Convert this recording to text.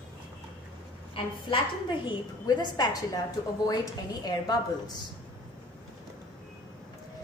And flatten the heap with a spatula to avoid any air bubbles.